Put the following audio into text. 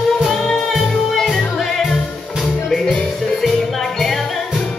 One way to land makes it seem like heaven.